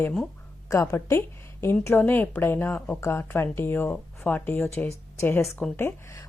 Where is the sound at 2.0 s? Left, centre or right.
Left.